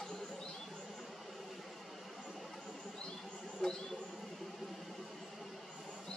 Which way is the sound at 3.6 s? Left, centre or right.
Centre.